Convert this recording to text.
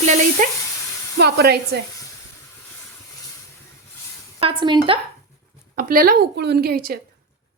आपल्याला इथे वापरायचं आहे. 5 मिनटं आपल्याला उकळून घ्यायचे आहेत.